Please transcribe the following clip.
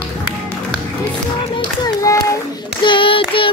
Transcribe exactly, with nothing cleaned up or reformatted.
Nous sommes le soleil de